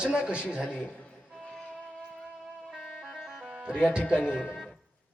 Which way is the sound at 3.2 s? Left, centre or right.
Centre.